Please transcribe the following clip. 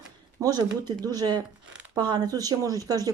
Може бути дуже погане. Тут ще можуть, кажуть,